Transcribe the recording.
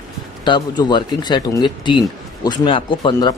तब जो working set होंगे 3, उसमें आपको 15।